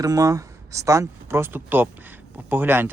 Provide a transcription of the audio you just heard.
Керма, стан просто топ. Погляньте.